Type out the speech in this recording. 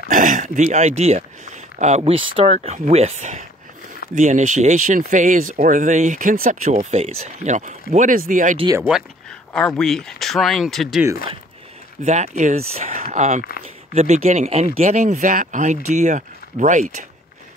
The idea. We start with the initiation phase or the conceptual phase. You know, what is the idea? What are we trying to do? That is the beginning, and getting that idea right.